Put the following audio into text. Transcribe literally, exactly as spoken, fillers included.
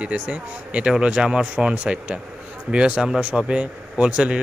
দিতেছি। এটা হলো জামার ফ্রন্ট সাইডটা। ভিউয়ার্স, আমরা সবে হোলসেল।